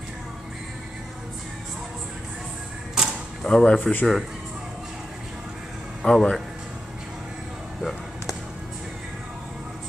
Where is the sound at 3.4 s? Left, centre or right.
Centre.